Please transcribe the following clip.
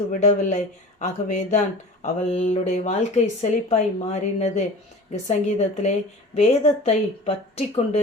விடவில்லை. ஆகவேதான் அவளுடைய வாழ்க்கை செழிப்பாய் மாறினது. சங்கீதத்திலே வேதத்தை பற்றி கொண்டு.